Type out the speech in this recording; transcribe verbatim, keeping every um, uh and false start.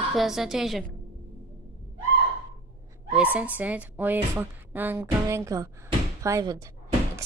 Presentation. Recent oil for non-governmental private.